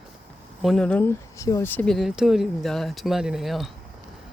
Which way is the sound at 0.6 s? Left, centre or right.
Centre.